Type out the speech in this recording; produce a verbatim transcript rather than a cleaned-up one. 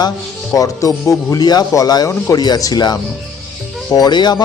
কর্তব্য ভুলিয়া পলায়ন করিয়াছিলাম। পরে আমার।